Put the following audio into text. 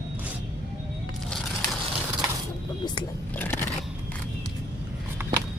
ಸ್ವಲ್ಪ ಬಿಸಿಲು.